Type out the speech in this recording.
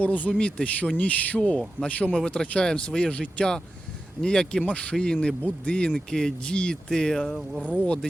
Розуміти, що ніщо, на що ми витрачаємо своє життя, ніякі машини, будинки, діти, родичі.